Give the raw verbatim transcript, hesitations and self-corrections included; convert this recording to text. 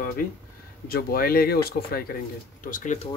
अभी जो boil egg है उसको फ्राई करेंगे, तो उसके लिए थोड़ा।